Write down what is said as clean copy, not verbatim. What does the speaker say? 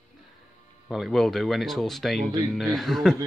Well, it will do when it's all stained and...